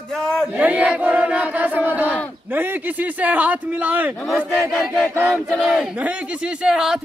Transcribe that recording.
ध्यान, यही है कोरोना का समाधान। नहीं किसी से हाथ मिलाएं, नमस्ते करके काम चलाएं। नहीं किसी से हाथ।